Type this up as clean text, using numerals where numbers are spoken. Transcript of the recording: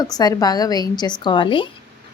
ఒకసారి బాగా వేయించేసుకోవాలి.